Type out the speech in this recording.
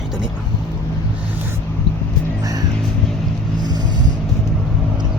ตัวนี้